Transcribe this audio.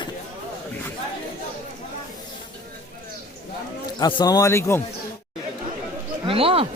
আসসালামু আলাইকুম। নিমো।